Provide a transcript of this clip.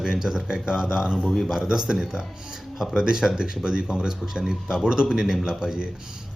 यांच्यासारखा एखादा अनुभवी भारदस्त नेता हा प्रदेशाध्यक्षपदी काँग्रेस पक्षाने ताबडतोबीने नेमला पाहिजे.